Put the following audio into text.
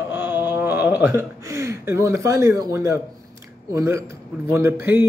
And when the pain.